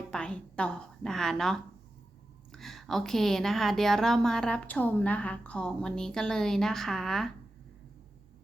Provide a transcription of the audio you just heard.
ไปต่อนะคะเนาะ โอเคนะคะ เดี๋ยวเรามารับชมนะคะของวันนี้กันเลยนะคะ